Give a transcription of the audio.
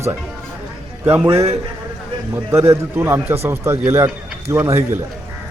आहे. त्यामुळे मतदार यादीतून आमच्या संस्था गेल्या किंवा नाही गेल्या.